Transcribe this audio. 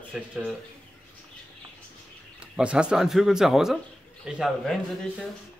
Züchte. Was hast du an Vögeln zu Hause? Ich habe Wellensittiche.